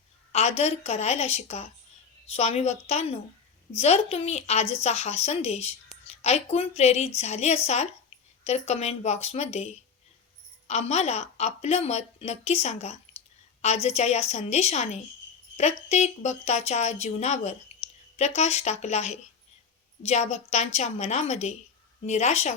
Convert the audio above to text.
आदर करायला शिका. स्वामी भक्तांनो, जर तुम्ही आजचा हा संदेश ऐकून प्रेरित झाले असाल तर कमेंट बॉक्समध्ये आम्हाला आपलं मत नक्की सांगा. आजच्या या संदेशाने प्रत्येक भक्ताच्या जीवनावर प्रकाश टाकला आहे. ज्या भक्तांच्या मनामध्ये निराशा.